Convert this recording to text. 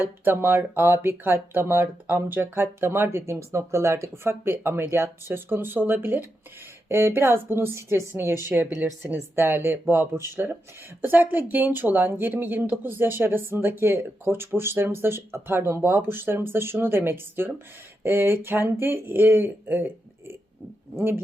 Damar, abi kalp damar, amca kalp damar dediğimiz noktalarda ufak bir ameliyat söz konusu olabilir. Biraz bunun stresini yaşayabilirsiniz değerli boğa burçları. Özellikle genç olan 20-29 yaş arasındaki koç burçlarımızda, pardon boğa burçlarımızda şunu demek istiyorum. Kendi ne